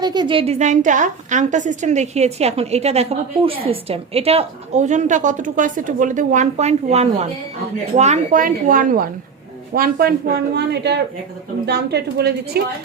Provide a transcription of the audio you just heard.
থেকে যে ডিজাইনটা আংটা সিস্টেম দেখিয়েছি, এখন এটা দেখাবো পুশ সিস্টেম। এটা ওজনটা কতটুকু আছে একটু বলে দিই। 1.11, 1.11, 1.11। এটার দামটা একটু বলে দিচ্ছি।